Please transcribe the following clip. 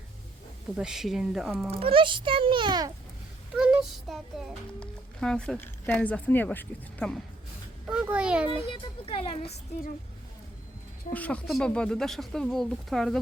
Bu da şirindir amma. Bunu istemiyorum. Bunu istedim. Hansı? Dəniz atını yavaş götür. Tamam. Bunu qoyun. Ya da bu qələmi istəyirəm. O şaxta babadır da, şaxta baba oldu, qurtardı.